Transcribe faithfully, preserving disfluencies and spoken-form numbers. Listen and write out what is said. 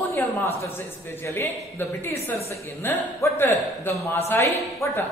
Colonial masters, especially the Britishers in what the Masai what.